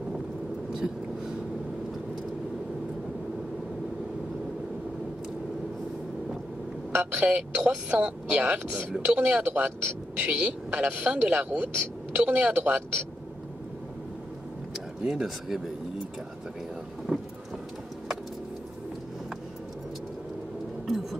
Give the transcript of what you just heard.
Après 300 yards, tournez à droite. Puis, à la fin de la route, tournez à droite. Elle vient de se réveiller, Catherine. Faut